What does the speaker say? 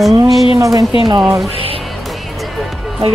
1,99.